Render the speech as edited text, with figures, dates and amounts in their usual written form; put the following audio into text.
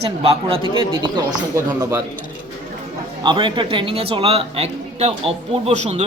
বাঁকুড়া থেকে দিদিকে অসংখ্য ধন্যবাদ। আবার একটা ট্রেন্ডিংয়ে চলা একটা অপূর্ব সুন্দর।